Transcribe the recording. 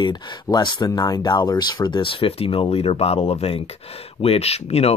Less than $9 for this 50 milliliter bottle of ink, which, you know,